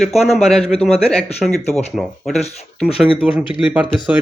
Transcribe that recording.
ক নাম্বারে আসবে তোমাদের একটা সংক্ষিপ্ত প্রশ্ন, ওটা তোমরা সংক্ষিপ্ত প্রশ্ন শিখলেই পারতেছো।